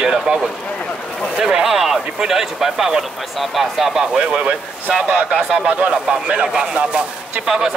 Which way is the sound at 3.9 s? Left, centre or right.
Centre.